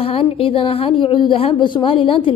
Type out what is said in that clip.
Ahaan, ciidan ahaan iyo cudud ahaanba Somaliland.